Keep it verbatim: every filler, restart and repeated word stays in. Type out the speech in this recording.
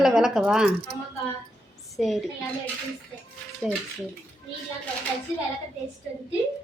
விளக்கவா? ஆமாக்கா. சரி. எல்லாமே எடுத்து வச்சிட்டேன். சரி சரி. வீடெல்லாம் தொடச்சாச்சு, விளக்க தேய்ச்சிட்டு வந்துட்டு.